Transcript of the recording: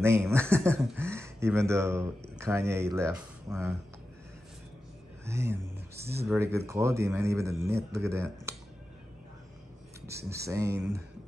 Name, even though Kanye left. Man, this is very good quality, man. Even the knit, look at that. It's insane.